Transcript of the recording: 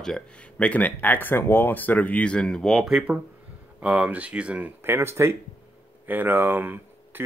Making an accent wall instead of using wallpaper. Just using painter's tape and two.